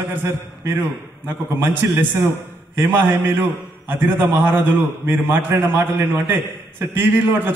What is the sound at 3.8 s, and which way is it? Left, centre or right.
A man's voice, right.